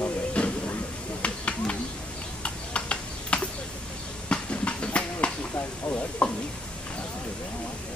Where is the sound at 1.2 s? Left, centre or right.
Left.